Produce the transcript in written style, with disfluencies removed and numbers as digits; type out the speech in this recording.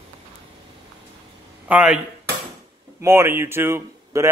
All right, morning YouTube. Good